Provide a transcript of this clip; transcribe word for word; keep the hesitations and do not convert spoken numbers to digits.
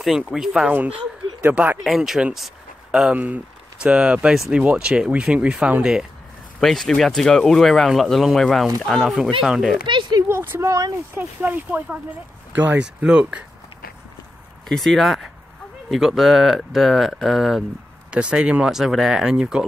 Think we found the back entrance um, to basically watch it. We think we found it. Basically, we had to go all the way around, like the long way round, and I think we found it. We basically walked tomorrow and it takes only forty-five minutes. Guys, look. Can you see that? You've got the the um, the stadium lights over there, and then you've got